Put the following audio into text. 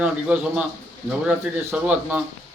દિવસોમાં નવરાત્રિની શરૂઆતમાં.